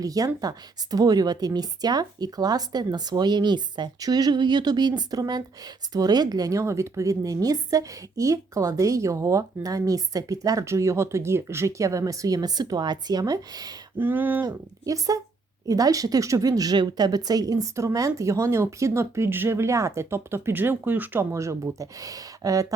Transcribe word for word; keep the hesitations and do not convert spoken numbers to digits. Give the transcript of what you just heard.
Клієнта створювати місця і класти на своє місце. Чуєш в Ютубі інструмент? Створи для нього відповідне місце і клади його на місце. Підтверджуй його тоді життєвими своїми ситуаціями. І все. І далі ти, щоб він жив, у тебе цей інструмент, його необхідно підживляти. Тобто підживкою що може бути?